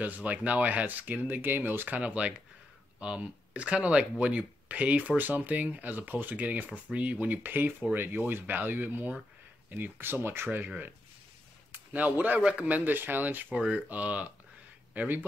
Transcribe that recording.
Because like now I had skin in the game. It was kind of like, it's kind of like when you pay for something as opposed to getting it for free. When you pay for it, you always value it more and you somewhat treasure it. Now, would I recommend this challenge for everybody?